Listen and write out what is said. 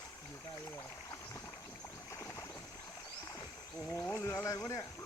อยู่ใต้ด้วย โอ้โหเรืออะไรวะเนี่ย